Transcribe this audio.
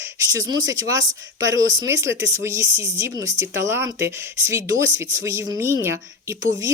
що змусить вас переосмислити свої всі здібності, таланти, свій досвід, свої вміння і повірити.